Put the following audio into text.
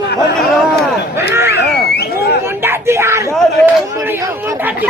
உன் பொண்டாட்டி யாரு? யாரு? உன் பொண்டாட்டி.